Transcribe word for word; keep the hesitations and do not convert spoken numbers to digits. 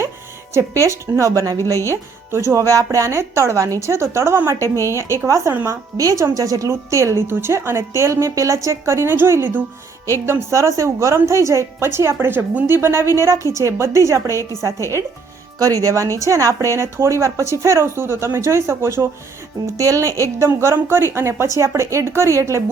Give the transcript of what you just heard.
જે પેસ્ટ ન બનાવી લઈએ. તો જો હવે આપણે આને તળવાની છે, તો તળવા માટે મેં અહીંયા એક વાસણમાં બે ચમચા જેટલું તેલ લીધું છે અને તેલ મેં પહેલાં ચેક કરીને જોઈ લીધું, એકદમ સરસ એવું ગરમ થઈ જાય પછી આપણે જે બુંદી બનાવીને રાખી છે એ બધી જ આપણે એકી સાથે એડ કરી દેવાની છે અને આપણે એને થોડી વાર પછી ફેરવશું. તો તમે જોઈ શકો છો, તેલને એકદમ ગરમ કરી અને પછી આપણે એડ કરીએ એટલે.